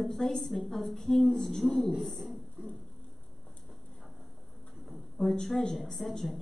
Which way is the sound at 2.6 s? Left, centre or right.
Right.